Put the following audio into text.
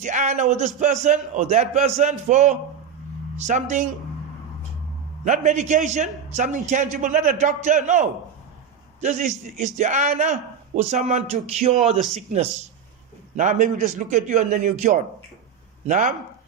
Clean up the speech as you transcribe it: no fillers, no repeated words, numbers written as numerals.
Isti'ana with this person or that person for something, not medication, something tangible, not a doctor, no. This is isti'ana with someone to cure the sickness. Now maybe just look at you and then you're cured. Now,